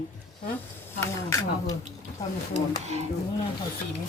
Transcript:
ฮะ เอาเอาเถอะ ทำในคืน เขาสี